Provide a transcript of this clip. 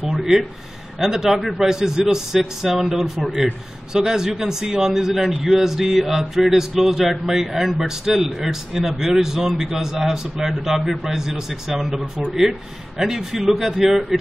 48, and the target price is 067448. So guys, you can see on New Zealand USD trade is closed at my end, but still it's in a bearish zone because I have supplied the target price 067448. And if you look at here, it